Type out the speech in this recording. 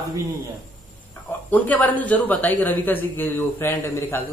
भी नहीं है। उनके बारे में जरूर बताइए कि रविका जी के जो फ्रेंड है मेरे ख्याल से।